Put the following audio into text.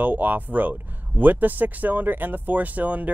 Off-road. With the 6-cylinder and the 4-cylinder.